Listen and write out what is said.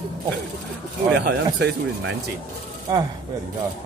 幕僚好像催促你蛮紧。哎，不要理他。